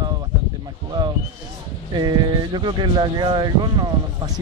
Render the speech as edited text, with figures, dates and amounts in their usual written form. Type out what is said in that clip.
Bastante mal jugado. Yo creo que la llegada del gol nos facilitó.